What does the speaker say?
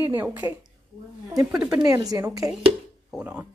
In there, okay? Then put the bananas in, okay? Hold on.